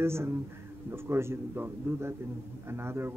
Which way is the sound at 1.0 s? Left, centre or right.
Right.